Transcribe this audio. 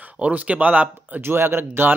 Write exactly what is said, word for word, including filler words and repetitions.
और उसके बाद आप जो है अगर गाना।